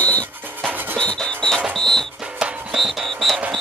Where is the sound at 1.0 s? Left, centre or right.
Centre.